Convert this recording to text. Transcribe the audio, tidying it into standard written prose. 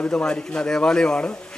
സ്ഥാപിതമായിരിക്കുന്ന ദേവാലയമാണ്.